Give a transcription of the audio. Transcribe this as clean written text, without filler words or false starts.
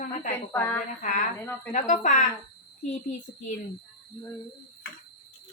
องหน้าต่ายกกอกด้วยนะคะ แล้วก็ฝาก TP Skin